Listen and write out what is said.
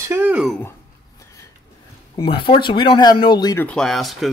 2. Unfortunately, we don't have no leader class because